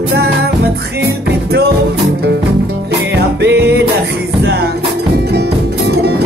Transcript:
אתה מתחיל פתאום לאבד אחיזה.